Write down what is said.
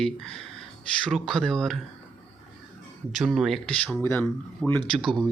সুরক্ষা দেওয়ার জন্য একটি সংবিধান উল্লেখযোগ্য ভূমিকা।